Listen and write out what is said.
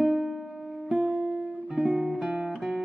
(no speech)